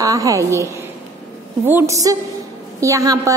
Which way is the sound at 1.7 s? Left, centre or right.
Centre.